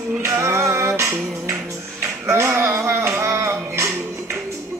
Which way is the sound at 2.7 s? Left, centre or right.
Right.